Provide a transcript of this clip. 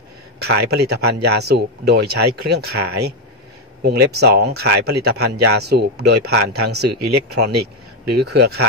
ขายผลิตภัณฑ์ยาสูบโดยใช้เครื่องขาย วงเล็บ 2 ขายผลิตภัณฑ์ยาสูบโดยผ่านทางสื่ออิเล็กทรอนิกส์หรือเครือข่าย